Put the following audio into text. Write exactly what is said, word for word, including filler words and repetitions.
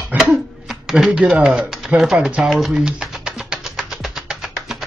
Let me get uh clarify the Tower, please.